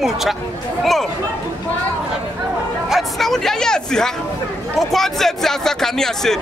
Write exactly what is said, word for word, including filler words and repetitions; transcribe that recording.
Mu twa mo ɛtena wo deɛ yɛ asi ha wokɔ ntiatia sɛ kanea hyɛ.